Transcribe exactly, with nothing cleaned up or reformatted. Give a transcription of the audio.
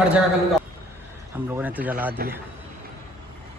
हर जगह का लोग। हम लोगों ने तो जला दिए।